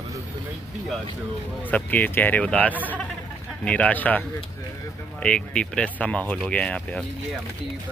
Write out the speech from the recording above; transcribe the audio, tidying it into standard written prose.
सबके चेहरे उदास, निराशा, एक डिप्रेस सा माहौल हो गया है यहाँ पे अब।